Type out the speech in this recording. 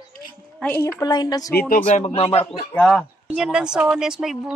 Ay, ayun pala yung lansones. Dito guys, magmamarkot ka. Yung lansones, may.